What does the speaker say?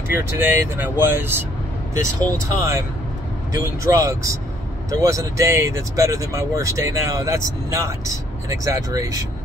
Happier today than I was this whole time doing drugs. There wasn't a day that's better than my worst day now, and that's not an exaggeration.